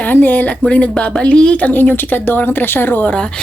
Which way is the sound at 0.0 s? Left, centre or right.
Left.